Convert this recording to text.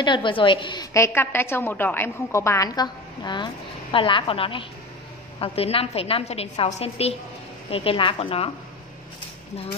Đợt vừa rồi cái cặp đai trâu màu đỏ em không có bán cơ. Đó. Và lá của nó này khoảng từ 5,5 cho đến 6 cm. Cái lá của nó. Đó.